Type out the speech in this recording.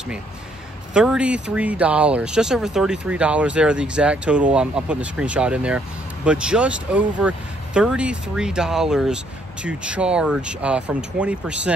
Me. $33, just over $33 there, the exact total. I'm putting the screenshot in there, but just over $33 to charge from 20%